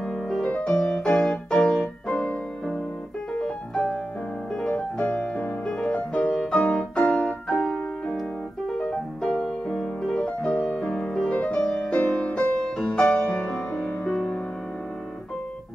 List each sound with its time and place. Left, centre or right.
0.0 s music: centre
0.5 s music: left
0.7 s music: centre
3.3 s music: centre
6.3 s piano: centre
6.6 s music: centre
13.7 s music: left
14.1 s music: centre